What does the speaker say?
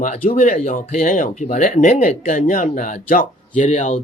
မှာအကျိုးပေးတဲ့အရောင်ခရမ်းရောင်ဖြစ်ပါတယ်။အနည်းငယ်ကံညနာကြောင့်ရေရအောင်။